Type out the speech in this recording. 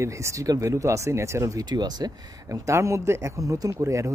এর historical value তো আছে, ন্যাচারাল বিউটিও আছে, এবং তার মধ্যে এখন নতুন করে অ্যাড।